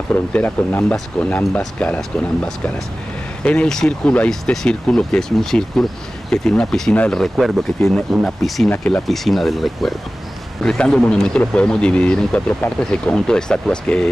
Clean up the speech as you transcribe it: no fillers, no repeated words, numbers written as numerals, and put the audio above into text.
Frontera con ambas caras, con ambas caras. En el círculo hay este círculo que es un círculo que tiene una piscina del recuerdo, que tiene una piscina que es la piscina del recuerdo. Concretando el monumento lo podemos dividir en cuatro partes: el conjunto de estatuas que